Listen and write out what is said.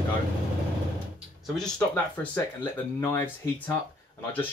Go. So we just stop that for a sec and let the knives heat up, and I'll just